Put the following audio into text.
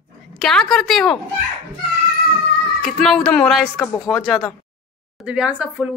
क्या करते हो? कितना उदम हो रहा है इसका, बहुत ज्यादा। दिव्यांश का फुल।